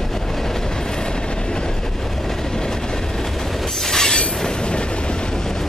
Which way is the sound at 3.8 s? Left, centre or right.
Centre.